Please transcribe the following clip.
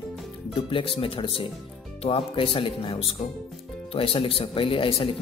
Duplex method से, तो आप कैसा लिखना है उसको, तो ऐसा लिख सकते, पहले ऐसा लिखना।